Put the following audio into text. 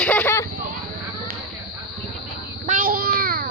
ไปแล้ว